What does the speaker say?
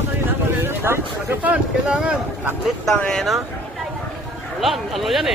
Kainin, no? Agapan, kailangan. Taklit lang eh, no? Wala, ano yan eh.